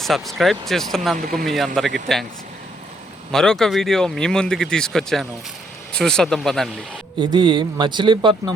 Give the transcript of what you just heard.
Subscribe చేస్తున్నందుకు మీ అందరికీ thanks. మరొక వీడియో మీ ముందుకు తీసుకొచ్చాను, చూసొద్దాం పదండి. ఇది మచిలీపట్నం.